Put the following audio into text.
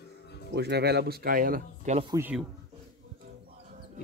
Hoje nós vai lá buscar ela, que ela fugiu.